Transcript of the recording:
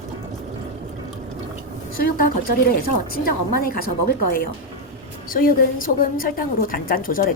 수육과 겉절이를 해서 친정 엄마네 가서 먹을 거예요. 수육은 소금, 설탕으로 단짠 조절해.